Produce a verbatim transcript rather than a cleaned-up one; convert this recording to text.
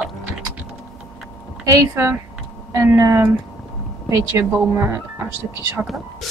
Even een um, beetje bomen aan stukjes hakken.